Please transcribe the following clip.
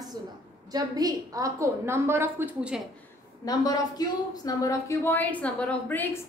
सुना, जब भी आपको नंबर ऑफ कुछ पूछें, number of cubes, number of cuboids, number of bricks,